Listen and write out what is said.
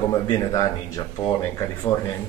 Come avviene da anni in Giappone, in California, in